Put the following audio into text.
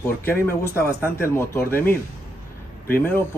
¿Por qué a mí me gusta bastante el motor de 1000? Primero